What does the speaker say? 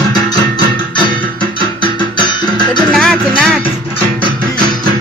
একটু নাচ নাচ।